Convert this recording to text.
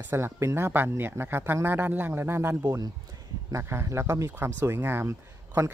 สลักเป็นหน้าบันเนี่ยนะคะทั้งหน้าด้านล่างและหน้าด้านบน นะคะแล้วก็มีความสวยงามค่อน